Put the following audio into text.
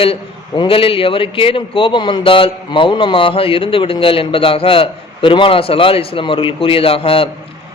உங்களில் எவருக்கேனும் கோபம் வந்தால் மௌனமாக இருந்து விடுங்கள் என்பதாக பெருமானார் ஸல்லல்லாஹு அலைஹி வஸல்லம் அவர்கள் கூறியதாக.